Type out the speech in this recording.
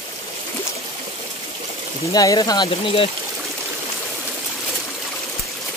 Di sini airnya sangat jernih guys.